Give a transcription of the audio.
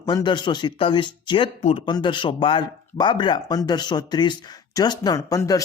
1527, Jetpur 1512, Babra 1530, Jasdan 15.